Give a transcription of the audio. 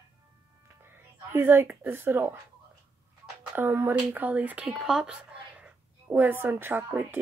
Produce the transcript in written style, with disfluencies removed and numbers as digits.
He's like this little, what do you call these, cake pops with some chocolate.